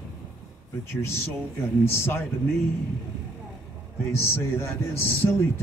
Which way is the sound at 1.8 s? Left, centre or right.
Left.